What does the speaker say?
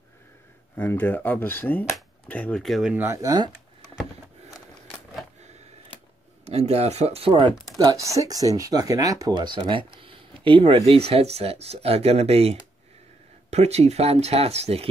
And obviously they would go in like that. And for a like 6-inch, like an Apple or something, either of these headsets are going to be pretty fantastic.